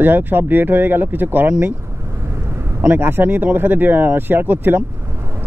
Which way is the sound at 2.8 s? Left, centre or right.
Right.